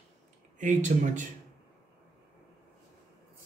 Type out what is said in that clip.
1 चम्मच।